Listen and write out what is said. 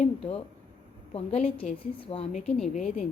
బియ్యంతో పొంగలి చేసి స్వామికి నివేదించాలి.